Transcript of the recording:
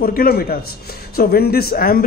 kilometers. So when this